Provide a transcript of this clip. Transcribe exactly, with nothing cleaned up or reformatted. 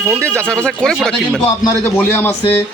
Phone দিয়ে যাচাই বাছাই করে প্রোডাক্ট কিনবেন। সাথে কিন্তু আপনার এই যে ভলিউম আছে।